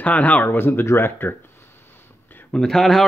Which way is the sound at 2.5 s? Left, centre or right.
Centre.